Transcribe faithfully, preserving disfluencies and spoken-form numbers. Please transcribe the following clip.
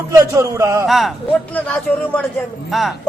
வீட்டுல சோறு விடா. ஆ. வீட்டுல நான் சொருக மாட்டேன் சாமி. ஆ.